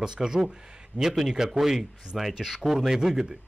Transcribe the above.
Расскажу, нету никакой, знаете, шкурной выгоды.